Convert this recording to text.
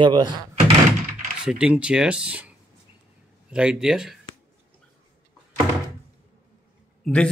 Have a sitting chairs right there. This